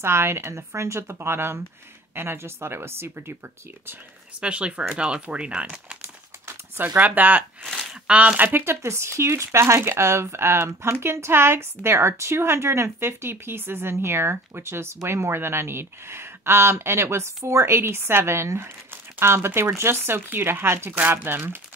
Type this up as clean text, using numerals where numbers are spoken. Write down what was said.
Side and the fringe at the bottom, and I just thought it was super duper cute, especially for $1.49. So I grabbed that. I picked up this huge bag of pumpkin tags. There are 250 pieces in here, which is way more than I need. And it was $4.87, but they were just so cute I had to grab them.